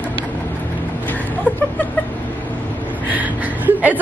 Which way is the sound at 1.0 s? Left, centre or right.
Left.